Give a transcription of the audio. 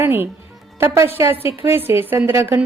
તપસ્યા શીખવે છે. ચંદ્રઘંટા.